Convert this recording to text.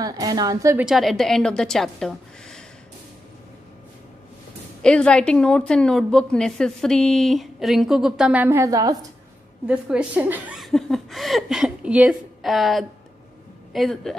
and answer, which are at the end of the chapter. Is writing notes in notebook necessary? Rinku Gupta ma'am has asked this question. Yes, is